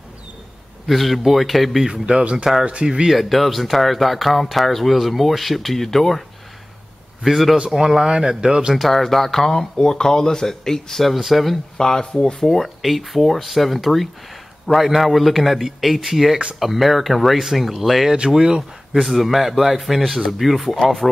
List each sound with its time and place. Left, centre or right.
0.8 s speech: centre
1.9 s speech: right
2.3 s speech: centre
2.6 s speech: right
3.1 s speech: centre
7.2 s speech: centre
7.7 s speech: centre
8.7 s speech: centre
11.1 s speech: centre
11.8 s speech: left
12.4 s speech: centre
15.0 s speech: centre